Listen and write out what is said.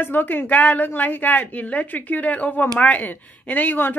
Looking guy looking like he got electrocuted over Martin. And then you're gonna